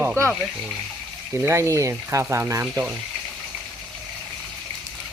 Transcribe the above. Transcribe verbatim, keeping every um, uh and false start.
กรอบเลย อืมกินได้นี่ข้าวซาวน้ำโจ๊ะนะ